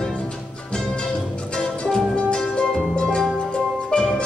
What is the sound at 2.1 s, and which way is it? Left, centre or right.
Music, left.